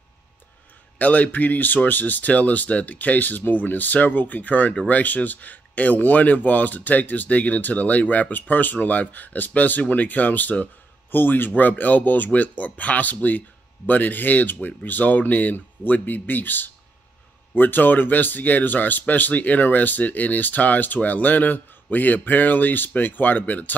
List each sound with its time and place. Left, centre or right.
0.9 s speech: left